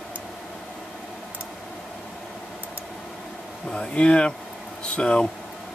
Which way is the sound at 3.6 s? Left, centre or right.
Left.